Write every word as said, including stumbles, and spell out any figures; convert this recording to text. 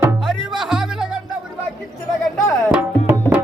ಹರಿವ ಹಾವಿನ ಗಂಡ, ಉರುವ ಕಿಚ್ಚಿನ ಗಂಡ.